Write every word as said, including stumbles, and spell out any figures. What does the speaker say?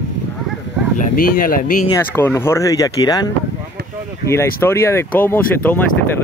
La niña, las niñas con Jorge Villaquirán y la historia de cómo se toma este terreno.